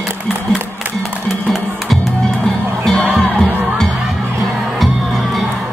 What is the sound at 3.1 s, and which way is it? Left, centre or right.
Music, centre.